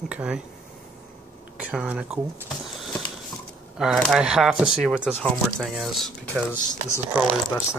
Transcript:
Okay. Kinda cool. Alright, I have to see what this Homer thing is, because this is probably the best thing.